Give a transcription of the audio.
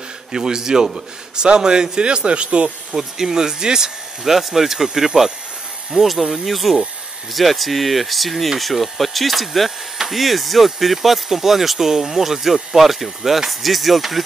его сделал бы. Самое интересное, что вот именно здесь, да, смотрите, какой перепад. Можно внизу взять и сильнее еще подчистить, да, и сделать перепад в том плане, что можно сделать паркинг, да, здесь сделать плиту.